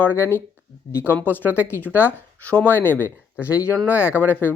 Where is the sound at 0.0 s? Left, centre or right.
Left.